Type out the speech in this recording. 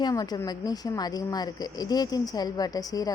மற்றும் மெக்னீசியம் அதிகமாக இருக்குது. இதயத்தின் செயல்பாட்டை சீராக.